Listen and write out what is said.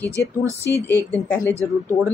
कीजिए। तुलसी एक दिन पहले जरूर तोड़।